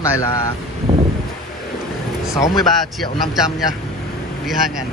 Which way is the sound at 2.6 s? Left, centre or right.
Centre.